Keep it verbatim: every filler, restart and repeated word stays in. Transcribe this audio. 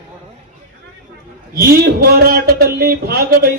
ಈ ಹೋರಾಟದಲ್ಲಿ ಭಾಗವಹಿಸಿ.